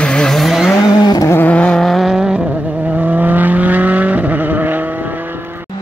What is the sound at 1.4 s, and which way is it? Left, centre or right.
Vehicle, left.